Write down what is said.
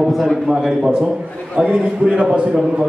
औपचारिकमा अगाडि बढ्छौँ। अघिदेखि कुरेर बसिरहनु।